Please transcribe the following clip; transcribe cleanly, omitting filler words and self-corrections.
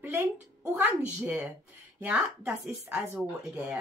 Blend Orange. Ja, das ist also der